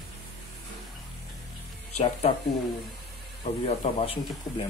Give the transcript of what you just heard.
Já que tá com o bagulho virado pra baixo, não tem problema.